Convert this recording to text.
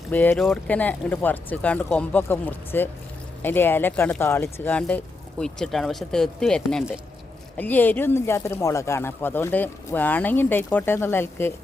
വേരോടുക്കനെ ഇങ്ങോട്ട് പറിച്ചിക്കാണ്ട് കൊമ്പൊക്കെ മുറിച്ച് അതിന്റെ ഇലക്കാണ്ട് താളിച്ചുകാണ്ട് കുഴിച്ചിട്ടാണ്. പക്ഷെ തെത്ത് വരുന്നുണ്ട്. വലിയ എരിവൊന്നും ഇല്ലാത്തൊരു മുളകാണ്. അപ്പോൾ അതുകൊണ്ട് വേണമെങ്കിൽ ഉണ്ടായിക്കോട്ടെ എന്നുള്ള നിലക്ക്.